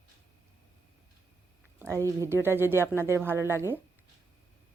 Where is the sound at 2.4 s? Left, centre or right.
Centre.